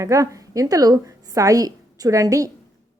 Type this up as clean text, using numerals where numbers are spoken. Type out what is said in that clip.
అనగా ఇంతలో సాయి, చూడండి.